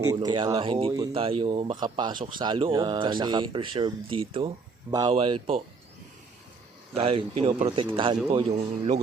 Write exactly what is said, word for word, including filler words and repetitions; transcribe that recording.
Kaya nga hindi po tayo makapasok sa loob kasi naka-preserve dito. Bawal po. Dahil pinoprotektahan po yung lugar.